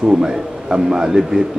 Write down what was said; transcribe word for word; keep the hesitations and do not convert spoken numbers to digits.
Suumaye, amma lebbi.